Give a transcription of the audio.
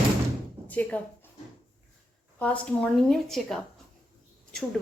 Check up, first মর্নিংয়ে check up ছুটবে।